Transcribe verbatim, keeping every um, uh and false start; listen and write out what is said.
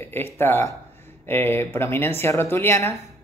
Esta eh, prominencia rotuliana.